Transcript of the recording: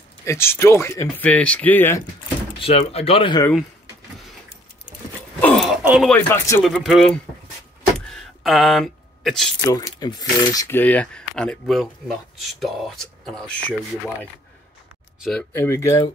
It's stuck in first gear, so I got it home, all the way back to Liverpool, and it's stuck in first gear and it will not start, and I'll show you why. So here we go.